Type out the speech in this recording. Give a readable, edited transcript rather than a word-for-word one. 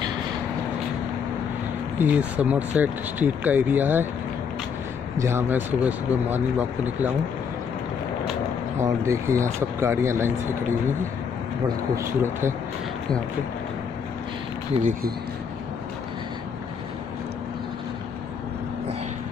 ये Somerset street का area है जहाँ मैं सुबह सुबह मॉर्निंग वॉक पर निकला हूँ। और देखिए यहाँ सब गाड़ियाँ लाइन से खड़ी हुई हैं, बड़ा खूबसूरत है यहाँ पे। ये देखिए।